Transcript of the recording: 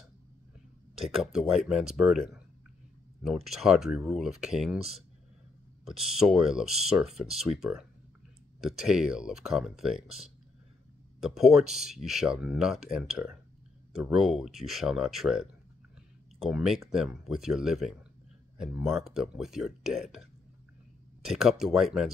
Take up the white man's burden, no tawdry rule of kings, but soil of serf and sweeper, the tale of common things. The ports you shall not enter, the road you shall not tread. Go make them with your living, and mark them with your dead. Take up the white man's